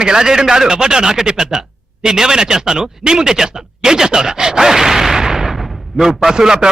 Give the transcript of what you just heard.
ఇలా చేయడం కాదు. ఎవడ్రా నాకంటే పెద్ద? నేనేమైనా చేస్తాను, నీ ముందే చేస్తాను. ఏం చేస్తావురా? నువ్వు పశువుల.